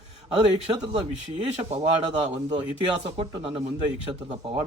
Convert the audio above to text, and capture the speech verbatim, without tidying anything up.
ಆದರೆ ಈ ಕ್ಷೇತ್ರದ ವಿಶೇಷ ಪವಾಡದ ಒಂದು ಇತಿಹಾಸ ಕೊಟ್ಟು ನನ್ನ ಮುಂದೆ ಈ ಕ್ಷೇತ್ರದ ಪವಾಡ.